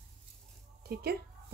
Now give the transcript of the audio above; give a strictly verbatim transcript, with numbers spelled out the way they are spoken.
ठीक है।